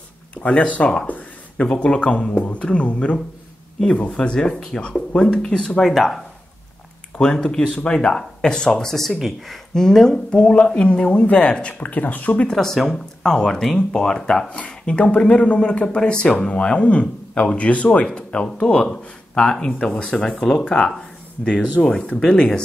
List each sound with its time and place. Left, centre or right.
0.4 s speech: left
1.0 s a sound: left
1.7 s speech: centre
5.6 s speech: centre
7.3 s speech: centre
10.4 s speech: left
12.4 s speech: centre